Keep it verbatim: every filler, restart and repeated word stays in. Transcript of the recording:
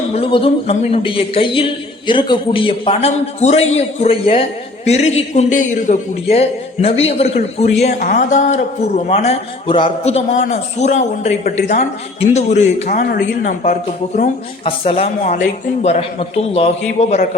முழுவதும் நம்மினுடைய கையில் இருக்கக்கூடிய பணம் குறைய குறைய பெருகிக் கொண்டே இருக்கக்கூடிய நபி அவர்கள் கூறிய ஆதாரபூர்வமான ஒரு அற்புதமான சூரா ஒன்றை பற்றி தான் இந்த ஒரு காணொளியில் நாம் பார்க்க போகிறோம். அஸ்ஸலாமு அலைக்கும் வரஹ்மத்துல்லாஹி வபரகாத்துஹு.